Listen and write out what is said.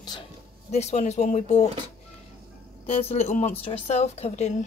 This one is one we bought. There's a little monster herself covered in